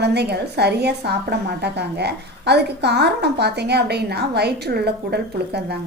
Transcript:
குழந்தைகள் சரியாக சாப்பிட மாட்டாங்க. அதுக்கு காரணம் பார்த்தீங்க அப்படின்னா வயிற்றில் உள்ள குடல் புழுக்கள் தாங்க.